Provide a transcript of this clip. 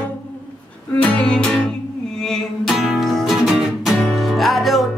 Means. I don't.